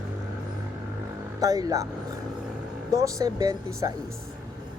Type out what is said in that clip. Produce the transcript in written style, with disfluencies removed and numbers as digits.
Tarlac, 12:26.